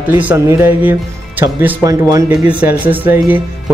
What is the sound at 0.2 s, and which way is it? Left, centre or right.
Speech, centre.